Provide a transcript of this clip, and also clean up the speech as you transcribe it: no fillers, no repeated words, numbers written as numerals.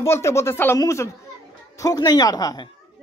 बोलते बोलते साला मुंह से थूक नहीं आ रहा है।